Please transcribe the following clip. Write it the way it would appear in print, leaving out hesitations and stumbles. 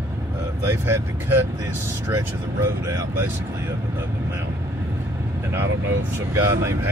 They've had to cut this stretch of the road out, basically, of the mountain. And I don't know if some guy named